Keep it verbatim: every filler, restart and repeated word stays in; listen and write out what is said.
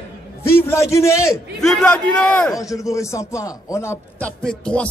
Vive la Guinée! Vive la Guinée! Non, je ne vous ressens pas. On a tapé trois.